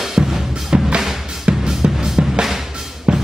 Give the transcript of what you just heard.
(no speech)